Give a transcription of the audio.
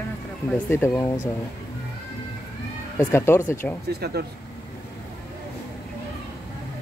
Vestite, vamos a ver. Es 14, chao. Sí, es 14.